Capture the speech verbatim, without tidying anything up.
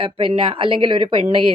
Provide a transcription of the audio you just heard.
പിന്നെ അല്ലെങ്കിൽ ഒരു പെണ്ണ്.